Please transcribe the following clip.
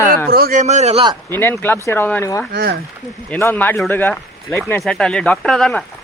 Pro gamer ಎಲ್ಲ. ಇನ್ನೇನ್ club ಸೇರೋದ ನೀವು? ಏನೋ ಒಂದ್ ಮಾಡ್ಲಿ ಹುಡುಗ, ಲೈಫ್ನಾಗ ಸೆಟ್ ಅಲ್ಲಿ. ಡಾಕ್ಟರ್ ಅದಾನ.